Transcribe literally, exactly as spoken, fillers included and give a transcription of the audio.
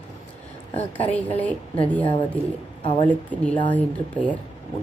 கரைகளே நதியாவதில்லை. அவளுக்கு நிலா என்று பெயர்.